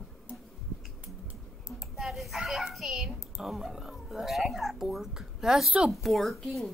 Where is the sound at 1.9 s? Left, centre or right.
Centre.